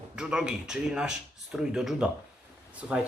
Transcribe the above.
Judogi, czyli nasz strój do judo. Słuchajcie.